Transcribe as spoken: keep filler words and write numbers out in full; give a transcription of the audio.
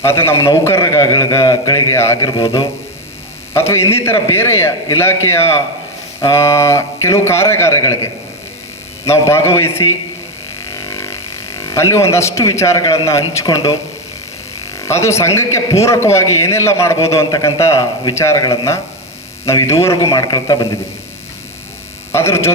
ಅದು ನಮ್ಮ ನೌಕರಗಳಿಗೆ ಆಗಿರ್ಬೋದು ಅಥವಾ ಇನ್ನಿತರ ಬೇರೆ ಇಲಾಖೆಯ ಆ, ಕೆಲವು ಕಾರ್ಯಾಗಾರಗಳಿಗೆ ನಾವು ಭಾಗವಹಿಸಿ ಅಲ್ಲಿ ಒಂದಷ್ಟು ವಿಚಾರಗಳನ್ನು ಹಂಚಿಕೊಂಡು ಅದು ಸಂಘಕ್ಕೆ ಪೂರಕವಾಗಿ ಏನೆಲ್ಲ ಮಾಡ್ಬೋದು ಅಂತಕ್ಕಂಥ ವಿಚಾರಗಳನ್ನು ನಾವು ಇದುವರೆಗೂ ಮಾಡ್ಕೊಳ್ತಾ ಬಂದಿದ್ದೀವಿ. ಅದ್ರ ಜೊತೆ.